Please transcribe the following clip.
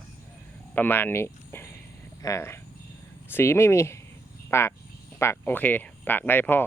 ประมาณนี้ สีไม่มี ปากโอเค ปากได้พ่อ